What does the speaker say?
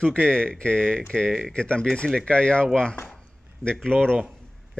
Tú que también si le cae agua de cloro.